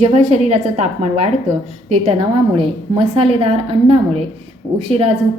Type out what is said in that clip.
जेव्हा शरीराचं तापमान वाढतं ते तणावामुळे, मसालेदार अन्नामुळे, उशिरा झोप.